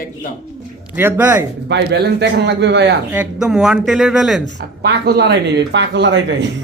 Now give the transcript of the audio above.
একদম। রিয়াদ ভাই। ভাই, ব্যালেন্স দেখান লাগবে ভাই আর। একদম ওয়ান টেলের ব্যালেন্স। আর পাকও লড়াই নেই ভাই, পাকও লড়াই নাই।